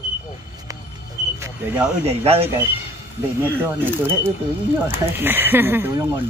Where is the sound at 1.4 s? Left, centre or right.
Centre.